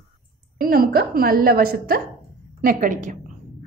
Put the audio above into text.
ഇനി നമുക്ക് നല്ല വശത്ത് നെക്കടിക്കാം.